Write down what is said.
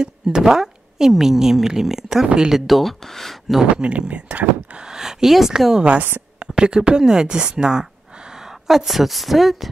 2 и менее миллиметров или до 2 миллиметров. Если у вас прикрепленная десна отсутствует,